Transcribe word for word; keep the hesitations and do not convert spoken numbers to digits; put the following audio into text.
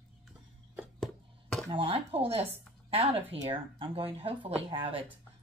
Now when I pull this out of here, I'm going to hopefully have it